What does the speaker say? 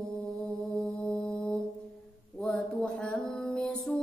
وتحمس.